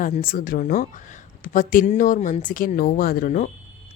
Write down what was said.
ಅನ್ಸಿದ್ರು, ಪಾಪ ತಿನ್ನೋರ ಮನಸ್ಸಿಗೆ ನೋವಾದ್ರೂ.